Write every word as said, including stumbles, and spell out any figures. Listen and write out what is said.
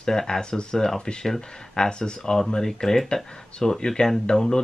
The Asus uh, official Asus Armoury Crate. So you can download.